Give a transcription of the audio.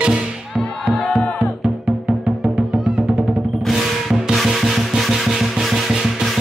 (no speech)